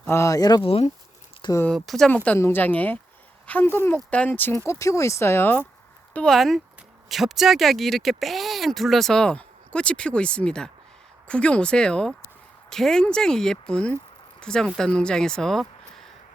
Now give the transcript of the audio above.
여러분, 그 부자목단 농장에 황금목단 지금 꽃 피고 있어요. 또한 겹작약이 이렇게 뺑 둘러서 꽃이 피고 있습니다. 구경 오세요. 굉장히 예쁜 부자목단 농장에서.